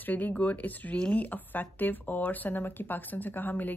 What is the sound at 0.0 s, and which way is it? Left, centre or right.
A woman's voice, left.